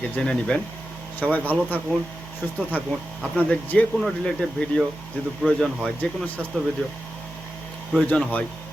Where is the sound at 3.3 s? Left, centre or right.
Centre.